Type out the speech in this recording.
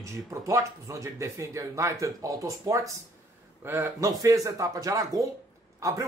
De protótipos, onde ele defende a United Autosports, não fez a etapa de Aragon, abriu